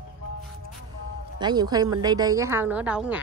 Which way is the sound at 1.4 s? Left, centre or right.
Centre.